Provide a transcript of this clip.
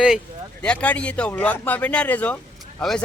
દેખાડીએ તો વ્લોગમાં બન્યા રહેજો. હવે.